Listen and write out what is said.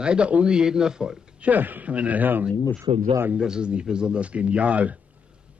Leider ohne jeden Erfolg. Tja, meine Herren, ich muss schon sagen, das ist nicht besonders genial.